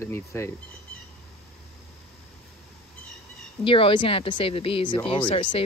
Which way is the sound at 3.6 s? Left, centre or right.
Left.